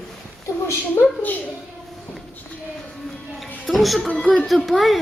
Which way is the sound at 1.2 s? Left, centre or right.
Left.